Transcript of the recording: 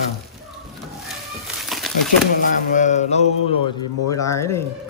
Nói chung là làm lâu rồi thì mối lái thì.